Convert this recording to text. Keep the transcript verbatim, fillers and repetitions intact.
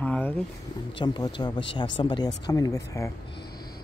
And jump out to her, but she have somebody else coming with her.